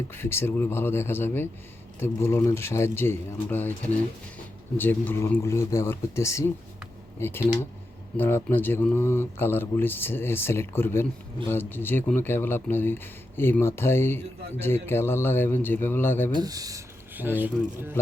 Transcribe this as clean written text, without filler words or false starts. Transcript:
ফিক্সারগুলো ভালো দেখা যাবে। তো বুলনের সাহায্যে আমরা এখানে যে বুলনগুলো ব্যবহার করতেছি, এখানে ধরো আপনার যে কোনো কালারগুলি সিলেক্ট করবেন বা যে কোনো কেবল আপনার এই মাথায় যে কালার লাগাবেন, যেভাবে লাগাবেন।